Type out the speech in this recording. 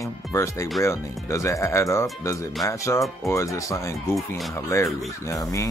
versus their real name? Does it add up? Does it match up? Or is it something goofy and hilarious? You know what I mean?